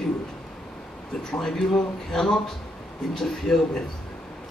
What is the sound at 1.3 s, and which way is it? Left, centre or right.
Speech, centre.